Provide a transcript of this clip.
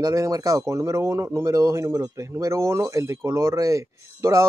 Viene marcado con el número 1, número 2 y número 3. Número 1, el de color dorado.